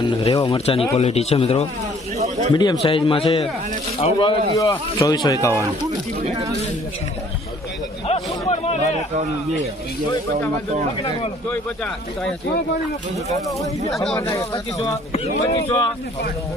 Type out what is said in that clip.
રેવા મરચાની quality છે મિત્રો, medium સાઇઝમાં છે. 2451. 2500.